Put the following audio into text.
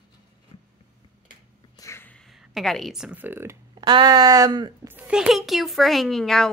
I gotta eat some food. Thank you for hanging out.